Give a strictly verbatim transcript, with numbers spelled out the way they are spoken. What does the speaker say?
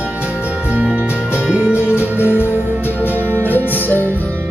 And you leaned in and said,